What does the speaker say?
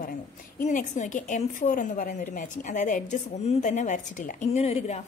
പറയുന്നത്. ഇനി നെക്സ്റ്റ് നോക്കി M4 എന്ന് പറയുന്ന ഒരു മാച്ചിങ്, അതായത് എഡ്ജസ് ഒന്നും തന്നെ വരച്ചിട്ടില്ല, ഇങ്ങനെ ഒരു ഗ്രാഫ്.